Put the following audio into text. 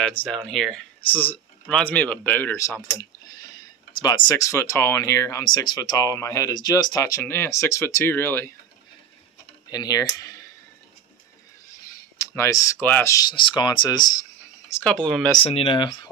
Beds down here. This reminds me of a boat or something. It's about 6 foot tall in here. I'm 6 foot tall and my head is just touching. Yeah, 6'2" really in here. Nice glass sconces. There's a couple of them missing, you know.